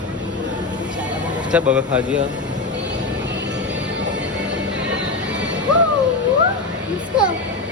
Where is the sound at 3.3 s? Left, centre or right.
Right.